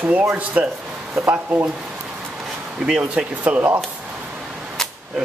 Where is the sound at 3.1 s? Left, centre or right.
Right.